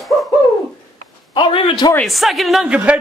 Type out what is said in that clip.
Woo-hoo! Our inventory is second to none compared